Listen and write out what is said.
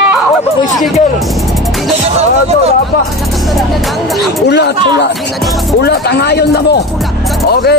Oh, bago sticker. Oh, ito, apa? Ulat, ulat. Ulat, ang ayon na mo. Okay.